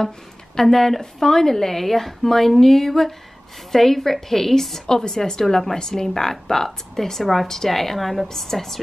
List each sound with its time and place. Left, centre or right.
0.6 s a woman's voice: centre
4.8 s a woman's voice: left